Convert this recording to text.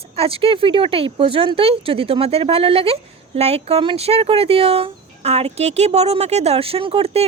আজকের ভিডিওটা এই পর্যন্তই। যদি তোমাদের ভালো লাগে like comment share করে দিও। আর কে কে বড় মাকে দর্শন করতে